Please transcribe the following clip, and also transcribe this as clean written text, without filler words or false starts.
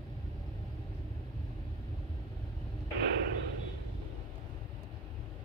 (no speech)